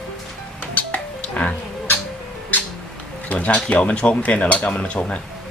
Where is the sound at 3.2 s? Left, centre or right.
Left.